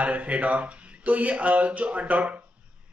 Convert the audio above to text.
RFA dot. तो ये जो डॉट।